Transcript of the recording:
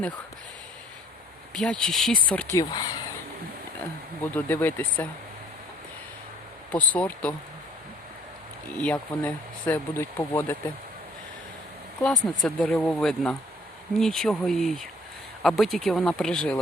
5 чи 6 сортів. Буду дивитися по сорту, як вони все будуть поводити. Класно, це деревовидна. Нічого їй, аби тільки вона прижила.